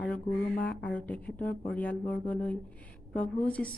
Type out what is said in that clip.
আৰু গুৰুমা আৰু তেখেতৰ পৰিয়ালবৰ্গলৈ প্ৰভু যীশু।